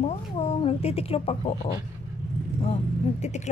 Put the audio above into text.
Mongong, nagtitiklop ako, oh. Oh, nagtitiklop.